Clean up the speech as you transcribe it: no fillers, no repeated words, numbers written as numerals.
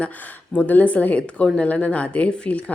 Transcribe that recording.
ಮೊದಲನೇ ಸಲ ಎತ್ಕೊಂಡಲ್ಲ ನಾನು, ಅದೇ ಫೀಲ್.